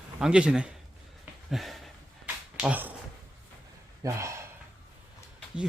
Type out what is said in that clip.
안 계시네. 네. 아우, 야, 이.